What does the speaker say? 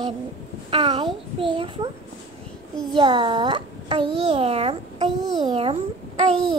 Am I beautiful? Yeah, I am. I am. I